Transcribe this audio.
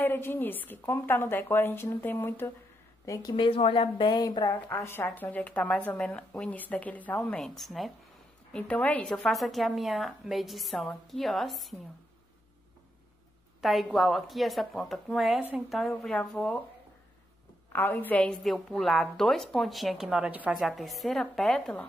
De início, que como tá no decore, a gente não tem muito, tem que mesmo olhar bem pra achar aqui onde é que tá mais ou menos o início daqueles aumentos, né? Então, é isso, eu faço aqui a minha medição aqui, ó, assim, ó. Tá igual aqui essa ponta com essa, então eu já vou, ao invés de eu pular dois pontinhos aqui na hora de fazer a terceira pétala,